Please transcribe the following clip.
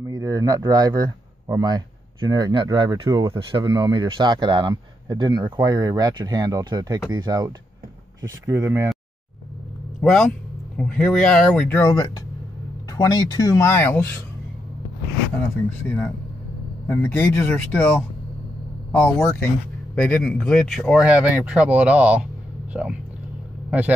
Meter nut driver, or my generic nut driver tool with a 7mm socket on them. It didn't require a ratchet handle to take these out. Just screw them in. Well, here we are. We drove it 22 miles. I don't know if you can see that. And the gauges are still all working. They didn't glitch or have any trouble at all. So, I say.